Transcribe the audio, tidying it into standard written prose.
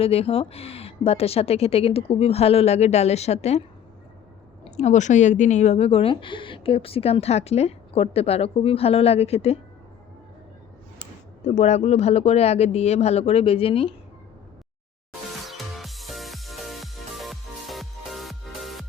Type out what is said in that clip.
দেখো, ভাতের সাথে খেতে কিন্তু খুবই ভালো লাগে, ডালের সাথে। অবশ্যই একদিন এইভাবে করে ক্যাপসিকাম থাকলে করতে পারো, খুবই ভালো লাগে খেতে। তো বড়াগুলো ভালো করে আগে দিয়ে ভালো করে ভেজে নিই।